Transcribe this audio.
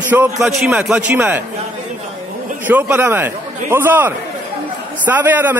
Šup, tlačíme, tlačíme. Šup, Adame. Pozor! Stávej, Adame.